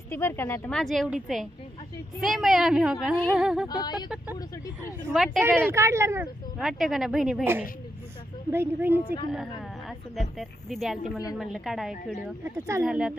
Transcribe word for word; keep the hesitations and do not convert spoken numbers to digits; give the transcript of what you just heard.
ती बरं का नाही तर माझ्या एवढीच आहे, सेम आहे आम्ही. हो का, वाटते का? काढला ना. वाटते का ना बहिणी बहिणी? बहिणी बहिणीचे की. हा, असू द्या. तर दिदी आलती म्हणून म्हणलं काढावे व्हिडिओ. आता चालू. झालं आता.